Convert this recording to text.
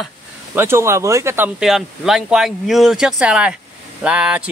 Nói chung là với cái tầm tiền loanh quanh như chiếc xe này là chỉ.